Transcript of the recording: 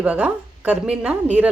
ಇವಾಗ ಕರ್ಮೀನ ನೀರಲ್ಲಿ.